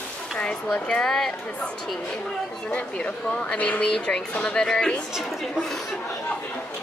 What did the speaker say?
Guys, look at this tea. Isn't it beautiful? I mean, we drank some of it already.